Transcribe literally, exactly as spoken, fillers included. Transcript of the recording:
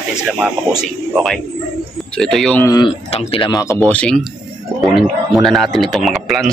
Natin sila mga kabosing. Okay. So ito yung tank nila mga kabosing. Kukunin muna natin itong mga plants.